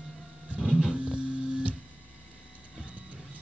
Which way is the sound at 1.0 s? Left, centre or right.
Right.